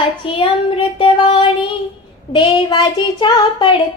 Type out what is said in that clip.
अमृतवाणी देवाजीच्या.